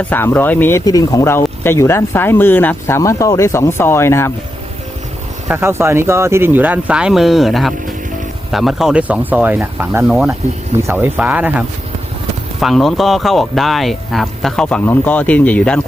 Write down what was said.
300 เมตรที่ดินของเราจะอยู่ด้านซ้ายมือนะสามารถเข้าได้2ซอยนะครับ ถ้าเข้าซอยนี้ก็ที่ดินอยู่ด้านซ้ายมือนะครับ สามารถเข้าได้2ซอยนะฝั่งด้านโน้นนะที่มีเสาไฟฟ้านะครับ ฝั่งโน้นก็เข้าออกได้นะครับ ถ้าเข้าฝั่งโน้นก็ที่ดินจะอยู่ด้าน